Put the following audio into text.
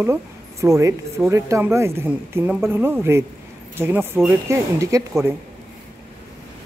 হলো flow rate. Flow রেটটা আমরা দেখেন 3 নম্বর হলো রেট, যা কিনা ফ্লো রেটকে ইন্ডিকেট করে।